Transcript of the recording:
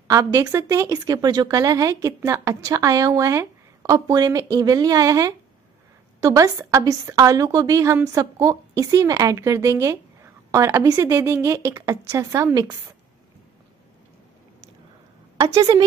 आप देख सकते हैं इसके ऊपर जो कलर है कितना अच्छा आया हुआ है और पूरे में इवनली आया है। तो बस अब इस आलू को भी हम सबको इसी में ऐड कर देंगे और अब इसे दे देंगे एक अच्छा सा मिक्स। अच्छे से।